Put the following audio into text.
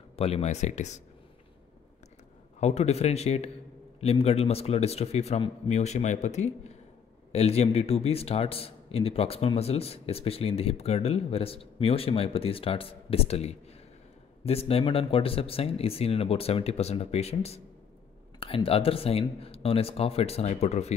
Polymyositis. How to differentiate limb girdle muscular dystrophy from Miyoshi myopathy? LGMD2B starts in the proximal muscles, especially in the hip girdle, whereas Miyoshi myopathy starts distally. This diamond on quadriceps sign is seen in about 70% of patients. And the other sign known as Coffett's hypertrophy